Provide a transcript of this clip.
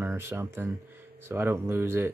or something so I don't lose it.